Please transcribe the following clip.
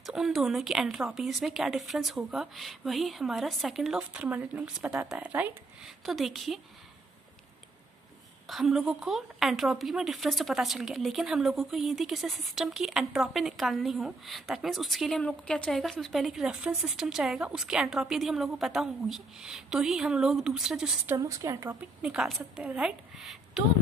तो उन दोनों की एंट्रोपीज में क्या डिफरेंस होगा, वही हमारा second law of thermodynamics बताता है, राइट। तो देखिए हम लोगों को एंट्रोपी में डिफरेंस तो पता चल गया, लेकिन हम लोगों को यदि किसी सिस्टम की एंट्रोपी निकालनी हो, that means उसके लिए हम लोग को क्या चाहिएगा, सबसे पहले एक रेफरेंस सिस्टम चाहिएगा, उसकी एंट्रोपी यदि हम लोगों को पता होगी तो ही हम लोग दूसरा जो सिस्टम है उसकी एंट्रोपी निकाल सकते हैं, राइट। तो।